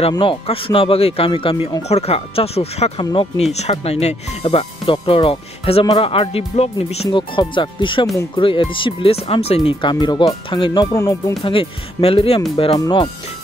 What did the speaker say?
Ramno kasuna bagai kami kami ongkhorkha chasu sakham nokni saknainai eba doctor rok Hejamara RD block ni bisingo khobjak tisa mungkroi ADC village amchaini kami rogo thangui nokbrung nokbrung thangui malaria beramno.